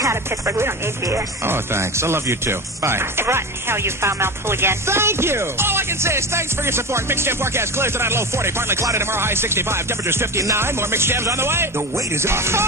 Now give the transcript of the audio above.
Out of Pittsburgh. We don't need you here. Oh, thanks. I love you, too. Bye. Rotten hell, you foul-mouthed hooligan. Thank you. All I can say is thanks for your support. Mix Jam forecast clear tonight, low 40. Partly cloudy tomorrow, high 65. Temperatures 59. More Mix Jams on the way. The wait is off.